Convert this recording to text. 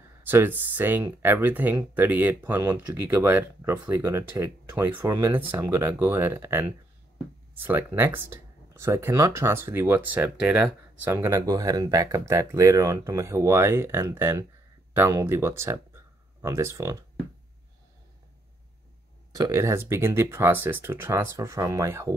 So it's saying everything 38.12 gigabyte, roughly gonna take 24 minutes. I'm gonna go ahead and select next. So I cannot transfer the WhatsApp data, so I'm gonna go ahead and back up that later on to my Huawei and then download the WhatsApp on this phone. So it has begun the process to transfer from my